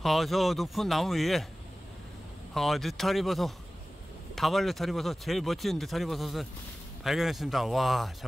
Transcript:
저 높은 나무 위에 느타리버섯, 다발 느타리버섯, 제일 멋진 느타리버섯을 발견했습니다. 와,